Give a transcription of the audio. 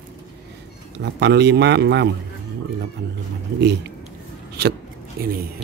856 856 iki. Set ini.